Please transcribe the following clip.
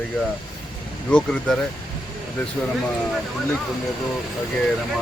ಈಗ ಯುವಕರಿದ್ದಾರೆ. ಅಧ್ಯಕ್ಷರು ನಮ್ಮ ಪುಂಡ್ಲಿಕ್ ಬಂದಿರು, ಹಾಗೆ ನಮ್ಮ.